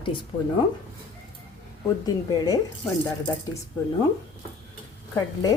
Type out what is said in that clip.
Tea spoon, ಉದ್ದಿನಬೇಳೆ ಒಂದು ಅರ್ಧ ಟೀ ಸ್ಪೂನು, ಕಡಲೆ.